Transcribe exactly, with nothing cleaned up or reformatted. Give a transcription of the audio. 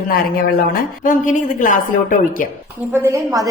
നാരങ്ങ വെള്ളമാണ്. അപ്പൊ നമുക്കിനി ഇത് ഗ്ലാസ്സിലോട്ട് ഒഴിക്കാം. ഇനിയിപ്പോ ഇതില് മധുരം.